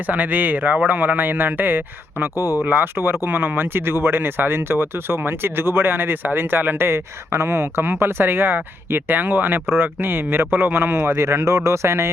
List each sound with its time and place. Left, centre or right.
0.1 s a man's voice: right
2.8 s speech: right